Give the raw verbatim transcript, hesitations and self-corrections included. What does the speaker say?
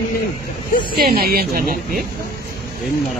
Tena henjana be. Enina.